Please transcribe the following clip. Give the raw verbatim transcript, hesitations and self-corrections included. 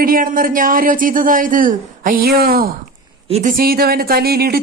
ാണെന്നറിഞ്ഞ ആരോ ചെയ്തതായത്. അയ്യോ, ഇത് ചെയ്തവന് തലയിൽ ഇടി.